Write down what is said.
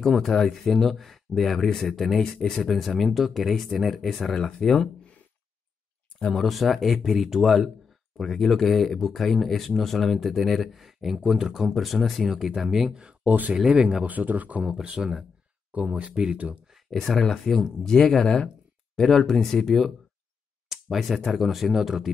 Como estaba diciendo, de abrirse. Tenéis ese pensamiento, queréis tener esa relación amorosa, espiritual, porque aquí lo que buscáis es no solamente tener encuentros con personas, sino que también os eleven a vosotros como persona, como espíritu. Esa relación llegará, pero al principio vais a estar conociendo a otro tipo.